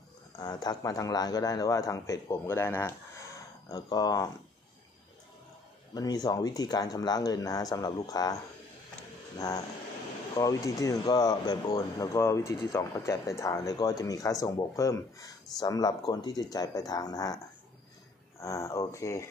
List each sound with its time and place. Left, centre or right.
0.4 s speech: centre
5.9 s speech: centre
10.3 s speech: centre
18.4 s speech: centre